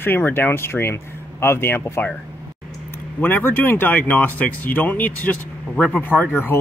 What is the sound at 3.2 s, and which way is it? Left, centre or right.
Speech, left.